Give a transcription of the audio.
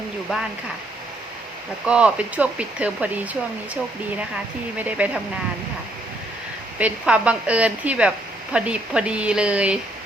อยู่บ้านค่ะ แล้วก็เป็นช่วงปิดเทอมพอดีช่วงนี้โชคดีนะคะ ที่ไม่ได้ไปทำงานค่ะ เป็นความบังเอิญที่แบบพอดีพอดีเลย